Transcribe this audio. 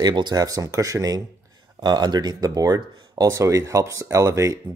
Able to have some cushioning underneath the board. Also, it helps elevate.